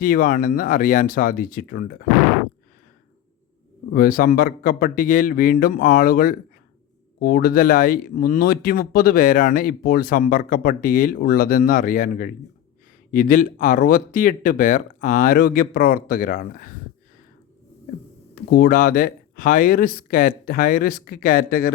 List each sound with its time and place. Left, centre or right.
0.0 s speech: left
3.9 s speech: left
18.5 s speech: left